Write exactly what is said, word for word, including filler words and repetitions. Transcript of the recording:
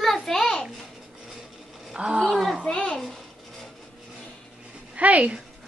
A van. Oh. A van. Hey.